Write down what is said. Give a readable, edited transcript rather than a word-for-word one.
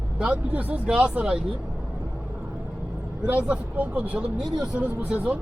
Ben biliyorsunuz Galatasaraylıyım. Biraz da futbol konuşalım. Ne diyorsunuz bu sezon?